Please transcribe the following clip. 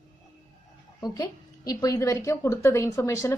Okay, இப்போ இது வரைக்கும் கொடுத்தத இன்ஃபர்மேஷனை.